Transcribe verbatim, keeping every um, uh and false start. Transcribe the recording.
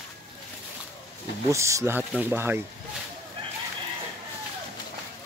Ubos lahat ng bahay.